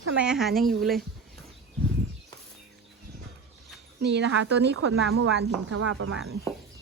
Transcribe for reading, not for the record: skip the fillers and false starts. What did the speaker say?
ทำไมอาหารยังอยู่เลย นี่นะคะ ตัวนี้คนมาเมื่อวานเห็นเขาว่าประมาณ